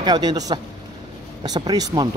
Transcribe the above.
Käytiin tässä Prisman.